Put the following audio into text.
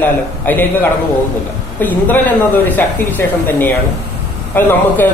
അതിലേക്ക് കടന്നു പോകുന്നില്ല. അപ്പൊ ഇന്ദ്രൻ എന്നതൊരു ശക്തിവിശേഷം തന്നെയാണ്. അത് നമുക്ക്